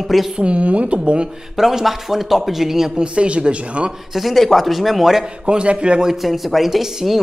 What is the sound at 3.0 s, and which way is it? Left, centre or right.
Speech, right.